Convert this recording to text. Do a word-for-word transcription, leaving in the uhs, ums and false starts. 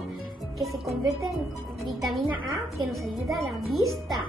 Que se convierte en vitamina A, que nos ayuda a la vista.